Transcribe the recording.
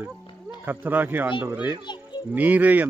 கர்த்தராகிய ஆண்டவரே, நீரே என்